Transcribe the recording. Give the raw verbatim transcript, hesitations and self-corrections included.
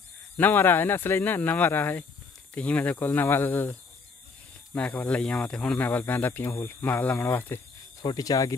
नवा राह है ना, असल ना नवा राह है। ते ही मैं कोल ना वल मैं वल लई आवां। ते हुन मैं वल पैंदा पियो होल माल लावण वास्ते छोटी चाह।